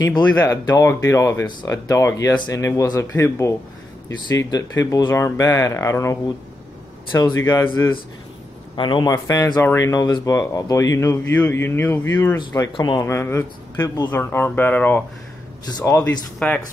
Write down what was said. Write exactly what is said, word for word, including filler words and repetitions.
Can you believe that a dog did all this? A dog, yes, and it was a pit bull. You see, the pit bulls aren't bad. I don't know who tells you guys this. I know my fans already know this, but although you new view, you new viewers, like, come on, man, pit bulls aren't, aren't bad at all. Just all these facts.